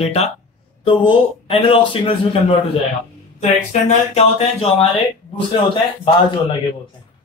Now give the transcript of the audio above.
Data, तो वो analogue signals में कन्वर्ट हो जाएगा। तो एक्सटर्नल क्या होते हैं, जो हमारे दूसरे होते हैं बाहर जो लगे होते हैं।